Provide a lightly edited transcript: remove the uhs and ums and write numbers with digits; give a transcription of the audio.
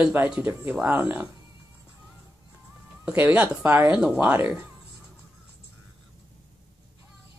It's by two different people. I don't know. Okay, we got the fire and the water.